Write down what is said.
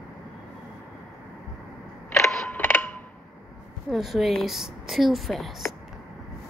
This way is too fast.